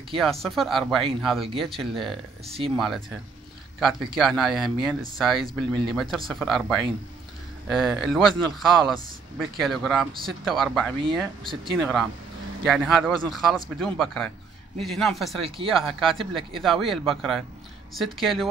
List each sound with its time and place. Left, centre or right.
0.2 s a man's voice: centre
4.2 s a man's voice: centre
15.4 s speech: centre
15.8 s a man's voice: centre